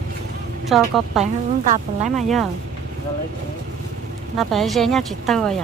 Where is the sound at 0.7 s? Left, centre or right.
Centre.